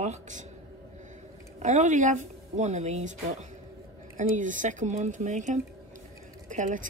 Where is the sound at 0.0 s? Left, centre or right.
Right.